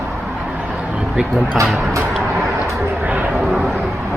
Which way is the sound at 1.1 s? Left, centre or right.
Centre.